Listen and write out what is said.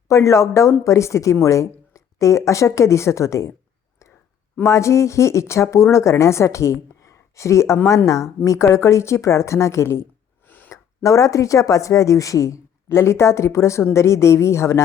पण लॉकडाऊन परिस्थितीमुळे ते अशक्य दिसत होते. माझी ही इच्छा पूर्ण करण्यासाठी श्री अम्मांना मी कळकळीची प्रार्थना केली. नवरात्रीच्या पाचव्या दिवशी ललिता त्रिपुरसुंदरी देवी हवनाचा.